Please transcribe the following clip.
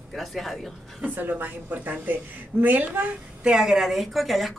Gracias a Dios. Eso es lo más importante. Melba, te agradezco que hayas